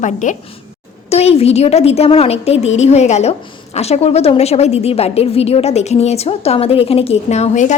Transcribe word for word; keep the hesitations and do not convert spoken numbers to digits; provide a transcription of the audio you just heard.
Birthday. তো এই ভিডিওটা দিতে আমার অনেকটাই দেরি হয়ে গেল। আশা করব তোমরা সবাই দিদির বার্থডের ভিডিওটা দেখে নিয়েছো। তো আমাদের এখানে কেক নেওয়া হয়ে গেল।